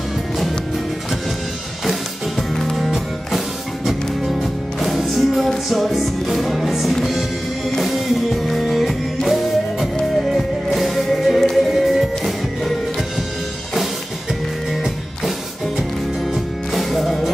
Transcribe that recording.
孩子不再是孩子。